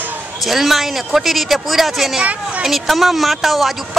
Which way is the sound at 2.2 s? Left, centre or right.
Right.